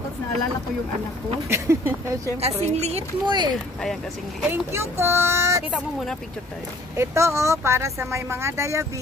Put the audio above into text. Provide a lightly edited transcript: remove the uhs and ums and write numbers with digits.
Coach, naalala ko yung anak ko. Siyempre. Kasing liit mo eh. Ayan, kasing liit. Thank you, Coach. Kita mo muna, picture tayo. Ito oh, para sa may mga diabetes.